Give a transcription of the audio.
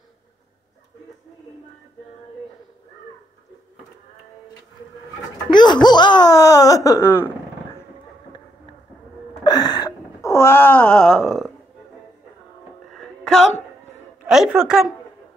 Whoa! Wow! Come, April, come.